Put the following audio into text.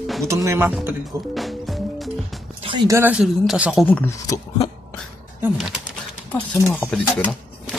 Gutom na yung mga kapatid ko. Nakahiga lang sila dun, tapos ako magluluto. Yan mo na. Para sa mga kapatid ko, no?